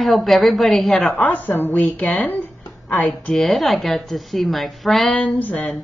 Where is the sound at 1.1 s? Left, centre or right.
Left.